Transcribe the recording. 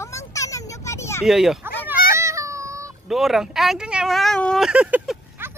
Omong tanam jo pa dia. Iya, iya. Aku mau. Dua orang. Aku nggak mau. Aku